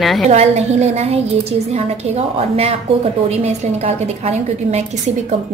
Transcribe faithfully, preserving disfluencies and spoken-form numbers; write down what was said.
है। ऑयल नहीं लेना है, ये चीज़ ध्यान रखिएगा। और मैं आपको कटोरी में इसलिए निकाल के दिखा रही हूँ क्योंकि मैं किसी भी कंपनी।